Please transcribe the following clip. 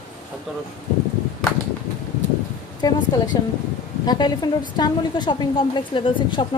1700। Famous collection, Dhaka Elephant Road, Eastern Mallika shopping complex, level 6, shop.